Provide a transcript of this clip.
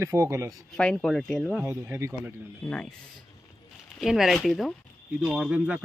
Four colours. Fine quality ಅಲ್ವಾ? ಹೌದು, heavy ಕ್ವಾಲಿಟಿನಲ್ಲಿ. Nice. ಏನು ವೆರೈಟಿ ಇದು? ಇದು ಆರ್ಗನ್ಸಾ.